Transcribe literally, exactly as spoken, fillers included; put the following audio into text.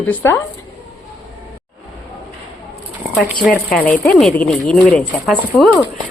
చూపిస్తా. పచ్చిమిరపకాయలు అయితే మెదిగినాయి, నూరేసా. పసుపు.